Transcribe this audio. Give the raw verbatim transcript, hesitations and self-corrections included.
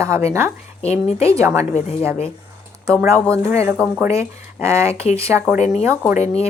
হবে না, এমনিতেই জমাট বেঁধে যাবে। তোমরাও বন্ধুরা এরকম করে খিরসা করে নিও, করে নিয়ে।